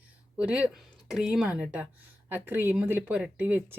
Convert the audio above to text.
ഒരു ക്രീമാണ് കേട്ടോ. ആ ക്രീം ഇതിൽ പുരട്ടി വെച്ച്.